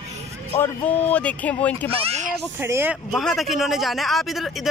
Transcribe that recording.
और वो देखें, वो इनके मामू हैं, वो खड़े हैं, वहाँ तक इन्होंने जाना है। आप इधर।